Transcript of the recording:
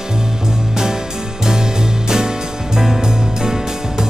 (no speech)